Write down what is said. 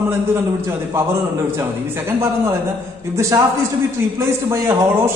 നമ്മൾ എന്ത് കണ്ടുപിടിച്ചാൽ മതി? പവർ കണ്ടുപിടിച്ചാൽ മതി. ഇനി സെക്കൻഡ് പാർട്ട് എന്ന് പറയുന്നത്, if the shaft is to be replaced by a hollow.